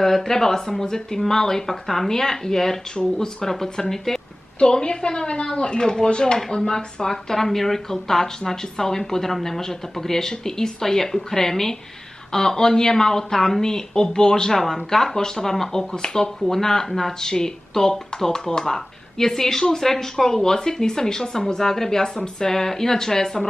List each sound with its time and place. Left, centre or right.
0.0 s a woman's voice: centre
4.6 s speech: left